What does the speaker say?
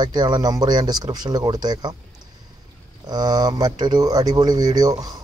ചെയ്യാനുള്ള നമ്പർ ഞാൻ ഡിസ്ക്രിപ്ഷനിൽ കൊടുത്തേക്കാം. മറ്റൊരു അടിപൊളി വീഡിയോ.